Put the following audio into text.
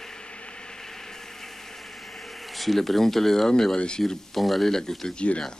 Si le pregunto la edad, me va a decir, póngale la que usted quiera.